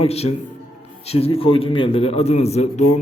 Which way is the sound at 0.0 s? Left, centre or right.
Left.